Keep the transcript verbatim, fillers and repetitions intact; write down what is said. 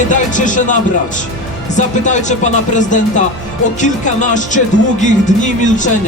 Nie dajcie się nabrać. Zapytajcie pana prezydenta o kilkanaście długich dni milczenia.